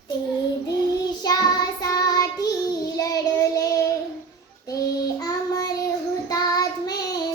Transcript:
ते देशासाठी लढले, ते अमर हुतात्मे.